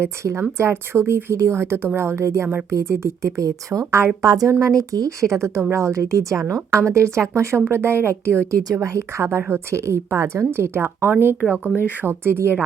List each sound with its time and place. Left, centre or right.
0.0 s a woman's voice: right
4.2 s a woman's voice: right
4.6 s speech: right
7.7 s a woman's voice: right
10.8 s speech: right